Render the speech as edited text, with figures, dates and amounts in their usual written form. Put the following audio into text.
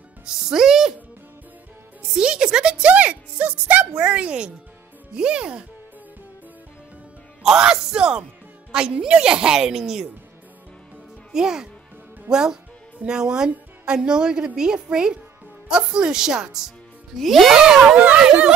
See? See? It's nothing to it! So stop worrying! Yeah. Awesome! I knew you had it in you! Yeah. Well, from now on, I'm no longer gonna be afraid of flu shots. Yeah!